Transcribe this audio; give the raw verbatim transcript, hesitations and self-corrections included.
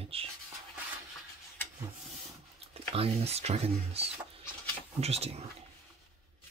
The Eyeless Dragons. Interesting.